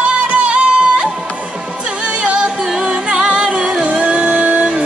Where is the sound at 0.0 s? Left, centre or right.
Right.